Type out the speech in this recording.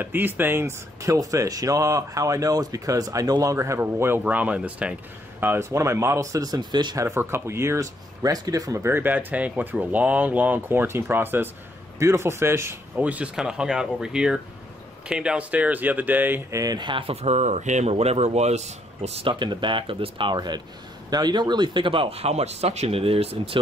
These things kill fish. You know how I know? It's because I no longer have a royal grama in this tank. It's one of my model citizen fish, had it for a couple years, rescued it from a very bad tank, went through a long, long quarantine process. Beautiful fish, always just kind of hung out over here. Came downstairs the other day and half of her or him or whatever it was was stuck in the back of this powerhead. Now, you don't really think about how much suction it is until